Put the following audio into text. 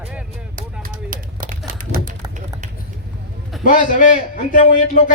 બસ હવે અંતે હું એટલું.